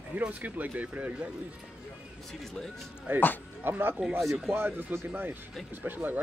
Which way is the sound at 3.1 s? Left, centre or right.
Right.